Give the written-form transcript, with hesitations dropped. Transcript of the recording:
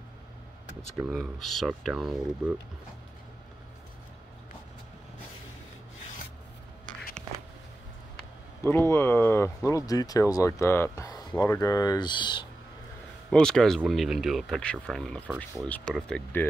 It's gonna suck down a little bit. Little details like that. A lot of guys, most guys wouldn't even do a picture frame in the first place, but if they did,